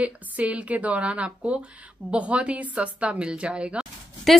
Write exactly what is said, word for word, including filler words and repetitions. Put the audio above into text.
Cell के दौरान आपको बहुत ही सस्ता मिल जाएगा।